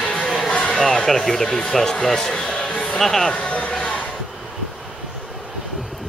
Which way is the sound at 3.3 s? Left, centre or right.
Left.